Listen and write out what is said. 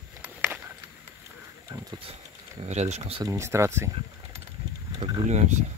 Вот тут рядышком с администрацией прогуливаемся.